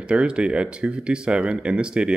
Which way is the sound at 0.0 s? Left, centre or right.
Centre.